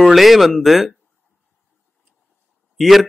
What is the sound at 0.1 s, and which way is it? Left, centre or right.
Speech, centre.